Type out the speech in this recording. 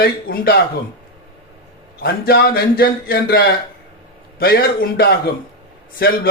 உண்டாகும். அஞ்சா நெஞ்சன் என்ற பெயர் உண்டாகும். செல்வ.